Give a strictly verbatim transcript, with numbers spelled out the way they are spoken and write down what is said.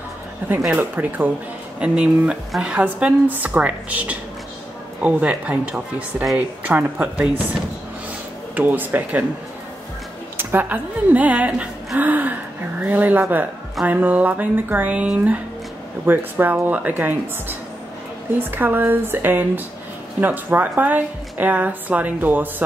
I think they look pretty cool. And then my husband scratched all that paint off yesterday trying to put these doors back in. But other than that, I really love it. I'm loving the green. It works well against these colors, and you know, it's right by our sliding door, so.